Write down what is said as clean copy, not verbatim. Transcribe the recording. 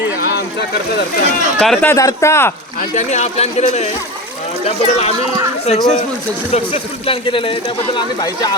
हा आमचा करता धरता. करता धरता. आणि त्यांनी हा प्लॅन केलेला आहे. त्याबद्दल आम्ही सर्व सक्सेसफुल प्लॅन केलेला आहे. त्याबद्दल आम्ही भाईच्या.